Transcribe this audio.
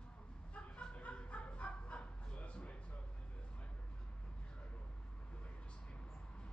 Yeah, there you go. Right. So that's what I tell Linda and Mike every time I come here. I go, I feel like I just came home.